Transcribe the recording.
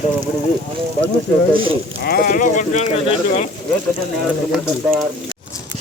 19 20 22 30 1000 1038. 1038.